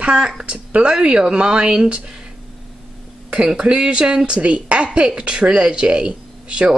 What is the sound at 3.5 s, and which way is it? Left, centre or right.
Speech, right.